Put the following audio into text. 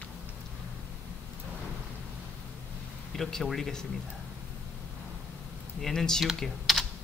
이렇게 올리겠습니다. 얘는 지울게요.